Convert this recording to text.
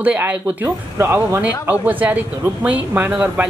आएको थियो र अब भने औपचारिक रूपमै महानगरपालिका।